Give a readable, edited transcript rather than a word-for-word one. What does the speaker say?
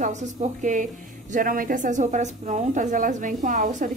Alças, porque geralmente essas roupas prontas, elas vêm com a alça de